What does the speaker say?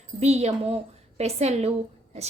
బియ్యము, పెసళ్ళు.